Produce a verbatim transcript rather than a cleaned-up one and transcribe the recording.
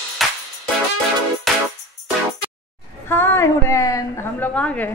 हाय हुरैन, हम लोग आ गए।